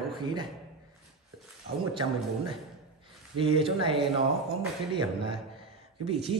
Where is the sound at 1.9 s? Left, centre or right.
Centre.